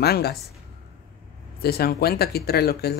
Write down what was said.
Mangas. Ustedes se dan cuenta, aquí trae lo que es